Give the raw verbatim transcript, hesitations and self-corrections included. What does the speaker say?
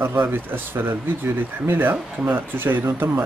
الرابط أسفل الفيديو لتحميلها. كما تشاهدون تم.